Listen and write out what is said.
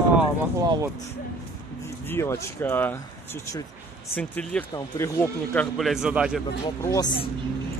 Могла вот девочка чуть-чуть с интеллектом при гопниках, блядь, задать этот вопрос.